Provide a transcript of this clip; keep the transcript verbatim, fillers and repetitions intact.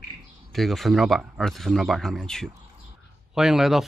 这个分秒板，二次分秒板上面去。欢迎来到。